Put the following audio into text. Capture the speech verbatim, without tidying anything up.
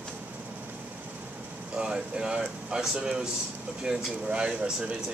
Uh, and our, our survey was appealing to a variety of our survey.